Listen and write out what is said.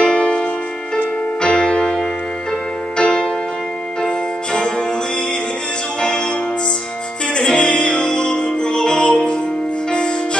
Only his wounds can heal the broken.